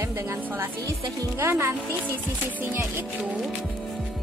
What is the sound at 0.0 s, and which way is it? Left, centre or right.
A woman's voice, right.